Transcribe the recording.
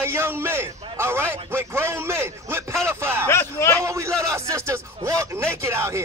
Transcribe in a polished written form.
Young men, all right, with grown men, with pedophiles. That's right. Why would we let our sisters walk naked out here?